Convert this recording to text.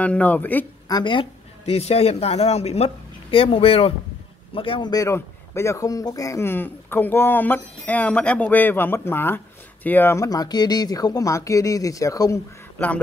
NVX ABS. Thì xe hiện tại nó đang bị mất cái FOB rồi, mất cái FOB rồi. Bây giờ không có mất FOB và mất mã thì mất mã kia đi thì không có mã kia đi thì sẽ không làm được.